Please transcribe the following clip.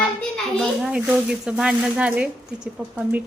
बघा, हे दोघीचं भांडणं झाले. तिचे पप्पा मीठ.